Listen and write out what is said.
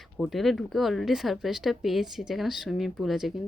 হোটেলে ঢুকে অলরেডি সারপ্রাইজটা পেয়েছি যেখানে সুইমিং পুল আছে, কিন্তু।